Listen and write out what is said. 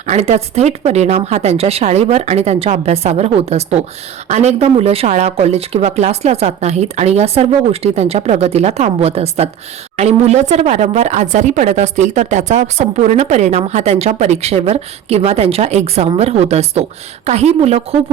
आणि त्याचा थेट परिणाम हा त्यांच्या शाळेवर आणि त्यांच्या अभ्यासावर होत असतो. अनेकदा मुलं शाळा, कॉलेज किंवा क्लासला जात नाहीत आणि या सर्व गोष्टी त्यांच्या प्रगतीला थांबवत असतात. आणि मुलं जर वारंवार आजारी पडत असतील तर त्याचा संपूर्ण परिणाम हा त्यांच्या परीक्षेवर किंवा त्यांच्या एक्झामवर होत असतो. काही मुलं खूप